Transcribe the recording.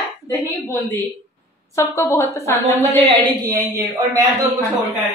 दही बूंदी सबको बहुत पसंद है। मुझे रेडी किए हैं ये, और मैं तो कुछ और कर।